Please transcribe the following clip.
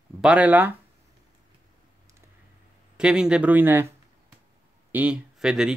Barella, Kevin De Bruyne i Federico.